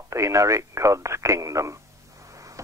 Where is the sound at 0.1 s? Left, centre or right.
Right.